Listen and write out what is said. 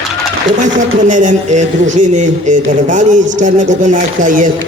Proszę Państwa, trenerem drużyny Drwali z Czarnego Dunajca jest